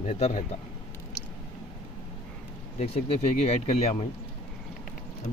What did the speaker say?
बेहतर रहता। देख सकते हैं फेंकी गाइड कर लिया मैं।